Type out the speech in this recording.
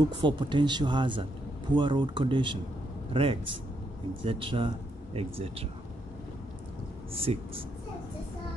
Look for potential hazard, poor road condition, wrecks, etc., etc. 6.